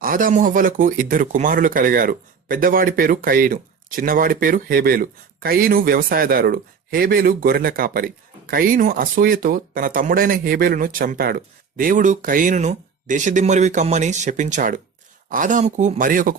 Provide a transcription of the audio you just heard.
ఆదాము హవ్వలకు ఇద్దరు కుమారులు కలిగారు. పెద్దవాడి పేరు కయీను, చిన్నవాడి పేరు హేబేలు. కయీను వ్యవసాయదారుడు, హేబేలు గొర్రెల కాపరి. కయీను అసూయతో తన తమ్ముడైన హేబేలును చంపాడు. దేవుడు కయీనును దేశదిమ్మరివి కమ్మని శపించాడు. ఆదాముకు మరి ఒక